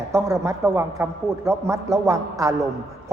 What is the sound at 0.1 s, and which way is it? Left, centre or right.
A man's voice, centre.